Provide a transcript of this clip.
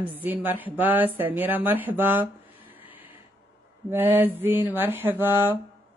الزين مرحبا، سميرة مرحبا، مازين مرحبا.